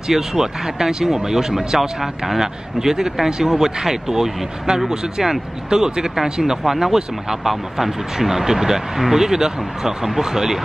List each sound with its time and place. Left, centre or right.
0.1 s speech: centre